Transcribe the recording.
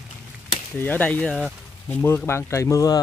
Thì ở đây mùa mưa các bạn, trời mưa.